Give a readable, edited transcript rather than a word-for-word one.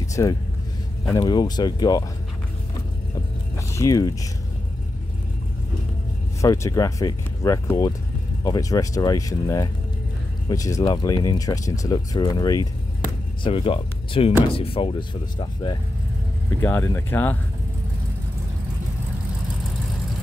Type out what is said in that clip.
And then we've also got a huge photographic record of its restoration there, which is lovely and interesting to look through and read. So we've got two massive folders for the stuff there regarding the car.